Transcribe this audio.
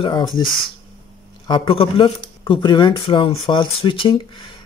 Of this optocoupler to prevent from false switching.